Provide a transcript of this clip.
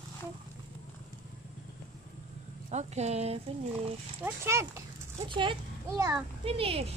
Okay, finish. What's it? That's it. Yeah. Finish.